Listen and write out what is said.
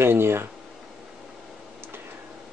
Изображения.